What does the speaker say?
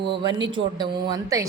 అవన్నీ చూడడము అంతా.